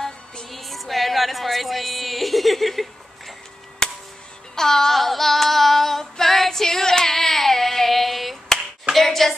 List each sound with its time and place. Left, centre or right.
0.5 s music: centre
3.8 s music: centre
4.6 s female singing: centre
8.9 s hands: centre